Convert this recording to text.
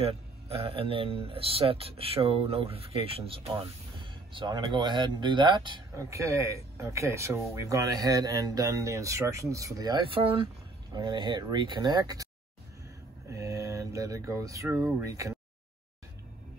And then set show notifications on. So I'm going to go ahead and do that. Okay, so we've gone ahead and done the instructions for the iPhone. I'm going to hit reconnect and let it go through, reconnect.